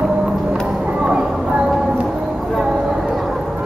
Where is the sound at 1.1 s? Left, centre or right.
Centre.